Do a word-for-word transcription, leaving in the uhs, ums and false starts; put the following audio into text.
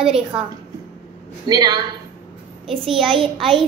Madrija. Mira. Y sí, ahí, ahí.